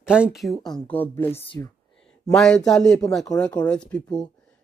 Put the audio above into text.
Thank you and God bless you. My darling people, my correct, correct people.